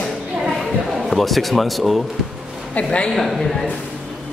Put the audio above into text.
About 6 months old.